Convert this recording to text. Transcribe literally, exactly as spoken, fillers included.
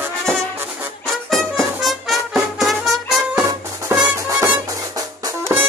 (no speech)